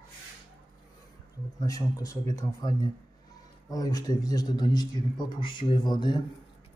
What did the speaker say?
Żeby nasionko sobie tam fajnie. O, już tutaj widzę, że te doniczki mi popuściły wody.